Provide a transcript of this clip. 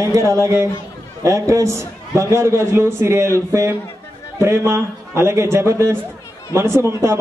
Anchor అలాగే actress బంగారు గాజులు సీరియల్ ఫేమ్ ప్రేమ, అలాగే జబర్దస్త్ మనసు మమతా.